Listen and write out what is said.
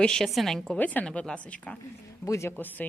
Ще синеньку витягни, будь ласочка. Будь-яку синю.